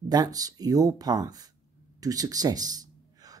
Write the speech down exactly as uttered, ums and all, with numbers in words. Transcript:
That's your path to success.